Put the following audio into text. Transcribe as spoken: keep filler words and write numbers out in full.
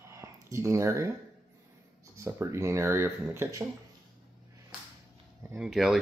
Eating area, separate eating area from the kitchen, and galley.